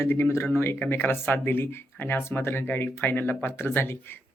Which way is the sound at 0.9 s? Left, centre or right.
Left.